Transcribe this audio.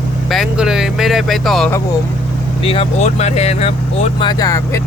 แบงก์ก็เลยไม่ได้ไปต่อครับผม นี่ครับโอ๊ตมาแทนครับ โอ๊ตมาจากเพชร